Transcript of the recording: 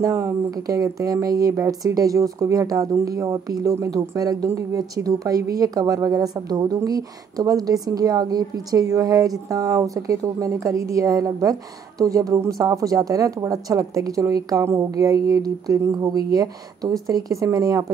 ना क्या कहते हैं, मैं ये बेडशीट है जो उसको भी हटा दूँगी और पीलो मैं धूप में रख दूँगी क्योंकि अच्छी धूप आई हुई है। कवर वगैरह सब धो दूँगी। तो बस ड्रेसिंग के आगे पीछे जो है जितना हो सके तो मैंने कर ही दिया है लगभग। तो जब रूम साफ़ हो जाता है ना तो बड़ा अच्छा लगता है कि चलो एक काम हो गया, ये डीप क्लीनिंग हो गई है। तो इस तरीके से मैंने यहाँ पर।